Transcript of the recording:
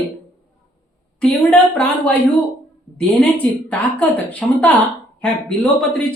तेवढं प्राणवायू देण्याची ताकद, क्षमता ह्या बिल्वपत्रीच्या.